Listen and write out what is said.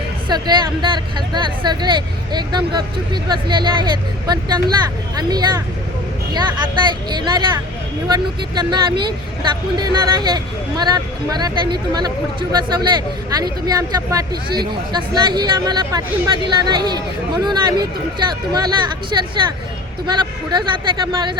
सगळे आमदार, खासदार सगळे एकदम गपचुपीत बसलेले आहेत. पण त्यांना आम्ही या या आता येणाऱ्या निवडणुकीत त्यांना आम्ही दाखवून देणार आहे. मराठ्यांनी तुम्हाला खुर्ची बसवले आणि तुम्ही आमच्या पाठीशी कसलाही आम्हाला पाठिंबा दिला नाही, म्हणून आम्ही तुम्हाला अक्षरशः तुम्हाला पुढं जात आहे का मागे.